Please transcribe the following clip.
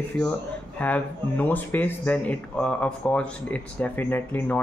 If you have no space, then it of course it's definitely not.